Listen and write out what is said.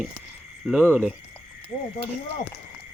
เลอะเลย เอ้ยตัวดีเปล่า